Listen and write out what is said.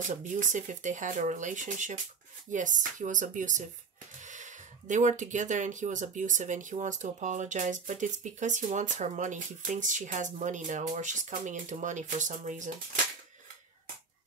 Abusive if they had a relationship. Yes, he was abusive. They were together and he was abusive and he wants to apologize, but it's because he wants her money. He thinks she has money now, or she's coming into money for some reason.